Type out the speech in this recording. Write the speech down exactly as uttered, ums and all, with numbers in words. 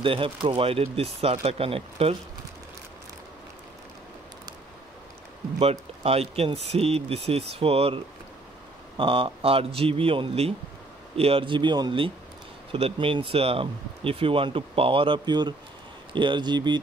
They have provided this SATA connector, but I can see this is for uh, R G B only, A R G B only. So that means um, if you want to power up your A R G B.